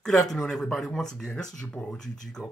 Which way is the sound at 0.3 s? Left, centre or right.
Centre.